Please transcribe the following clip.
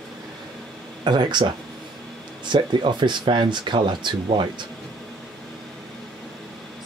Alexa, set the office fan's color to white.